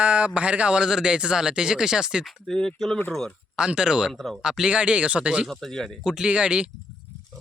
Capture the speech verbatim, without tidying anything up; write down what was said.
बाहेर गावाला जर द्यायचं झालं, त्याचे कसे असतील? ते एक किलोमीटरवर. अंतरावर. अंतरावर. आपली गाडी आहे का स्वतःची? होय, स्वतःची गाडी आहे. कुठली गाडी?